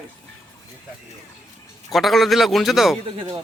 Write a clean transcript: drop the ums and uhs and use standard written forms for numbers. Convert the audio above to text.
কটা করে দিলা গুনছো তো?